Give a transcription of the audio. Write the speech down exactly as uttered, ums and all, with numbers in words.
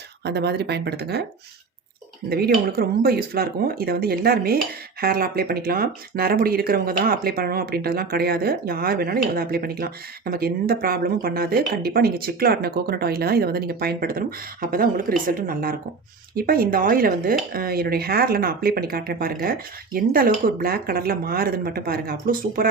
அந்த மாதிரி பயன்படுத்துங்க. இந்த வீடியோ உங்களுக்கு ரொம்ப யூஸ்ஃபுல்லாக இருக்கும். இதை வந்து எல்லாருமே ஹேரில் அப்ளை பண்ணிக்கலாம். நரமுடி இருக்கிறவங்க தான் அப்ளை பண்ணணும் அப்படின்றதெல்லாம் கிடையாது. யார் வேணாலும் இதை வந்து அப்ளை பண்ணிக்கலாம். நமக்கு எந்த ப்ராப்ளமும் பண்ணாது. கண்டிப்பாக நீங்கள் செக்கில் ஆட்டின கோகோனட் ஆயில தான் இதை வந்து நீங்கள் பயன்படுத்தணும். அப்போ தான் உங்களுக்கு ரிசல்ட்டும் நல்லாயிருக்கும். இப்போ இந்த ஆயிலை வந்து என்னுடைய ஹேரில் நான் அப்ளை பண்ணி காட்டுறேன் பாருங்கள். எந்த அளவுக்கு ஒரு பிளாக் கலரில் மாறுதுன்னு மட்டும் பாருங்கள். அவ்வளோ சூப்பராக.